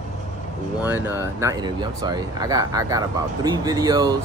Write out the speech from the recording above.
One, not interview, I'm sorry. I got about 3 videos.